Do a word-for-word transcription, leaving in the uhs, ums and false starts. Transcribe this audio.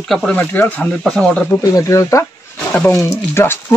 কাপড়ের material, hundred percent waterproof এই ম্যাটেরিয়ালটা এবং ডাস্ট।